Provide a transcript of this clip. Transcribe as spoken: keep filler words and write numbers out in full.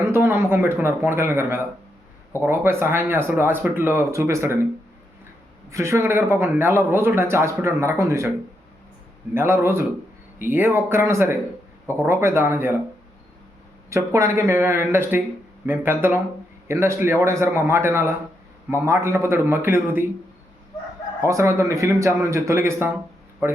ఎంతో నమ్మకం పెట్టుకున్నారు పవన్ కళ్యాణ్ గారి మీద, ఒక రూపాయి సహాయం చేస్తాడు, హాస్పిటల్లో చూపిస్తాడని. ఫిష్ వెంకట గారు పాపం నెల రోజుల నుంచి హాస్పిటల్లో నరకం చూశాడు. నెల రోజులు ఏ ఒక్కరైనా సరే ఒక రూపాయి దానం చేయాలి. చెప్పుకోవడానికి మేము ఇండస్ట్రీ, మేము పెద్దలం, ఇండస్ట్రీలో ఎవడైనా సరే మా మాట వినాలా, మా మాట వినకపోతే మక్కిలు ఇరుగుతాయి, అవసరమైతే నీ ఫిలిం ఛాంబర్ నుంచి తొలగిస్తాం. వాడికి.